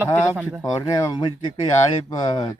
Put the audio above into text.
हा, औषध फवारण्या म्हणजे ते काही आळे.